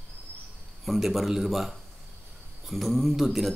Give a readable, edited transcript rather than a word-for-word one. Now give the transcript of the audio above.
ಮುಂದೆ ಬರಲಿರುವ ಒಂದೊಂದು ದಿನ.